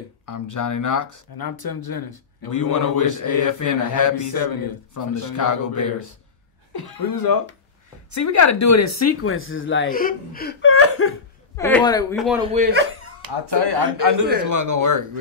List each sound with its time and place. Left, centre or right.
0.2 s speech: left
11.5 s speech: centre
12.5 s speech: centre
13.2 s speech: right